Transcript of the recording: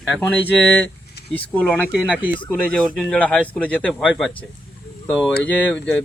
এখন এই যে স্কুল, অনেকেই নাকি স্কুলে যে অর্জুনজোড়া হাই স্কুলে যেতে ভয় পাচ্ছে, তো এই যে